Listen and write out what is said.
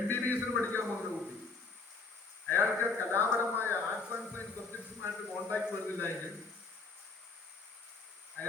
MBBSന് പഠിക്കാൻ പോകുന്ന കുട്ടി, അയാൾക്ക് കലാപരമായ arts and science സബ്ജക്ട്സുമായിട്ട് contact വരുന്നില്ല എങ്കിൽ.